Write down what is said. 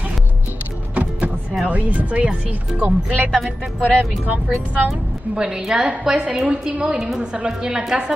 O sea, hoy estoy así completamente fuera de mi comfort zone. Bueno, y ya después el último vinimos a hacerlo aquí en la casa.